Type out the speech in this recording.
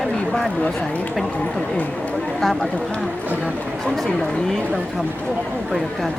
มีบ้านอยู่อาศัยเป็นของตนเองตามอัตภาพนะคะซึ่งสิ่งเหล่านี้เราทำควบคู่ไปกับการ